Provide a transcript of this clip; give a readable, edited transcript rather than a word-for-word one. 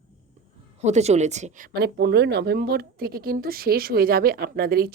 হতে চলেছে। মানে 15ই নভেম্বর থেকে কিন্তু শেষ হয়ে যাবে আপনাদের এই।